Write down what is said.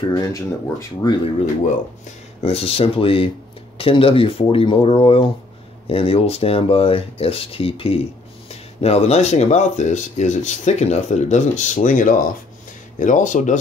For your engine that works really, really well. And this is simply 10W40 motor oil and the old standby STP. Now the nice thing about this is it's thick enough that it doesn't sling it off. It also doesn't